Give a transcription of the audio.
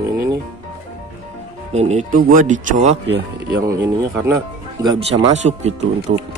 Ini nih, dan itu gua dicoak ya yang ininya karena nggak bisa masuk gitu untuk.